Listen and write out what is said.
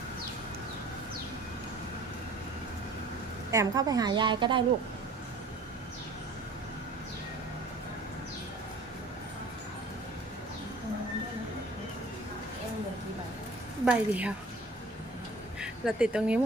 แอมเข้าไปหายายก็ได้ลูก ใบเดียว เราติดตรงนี้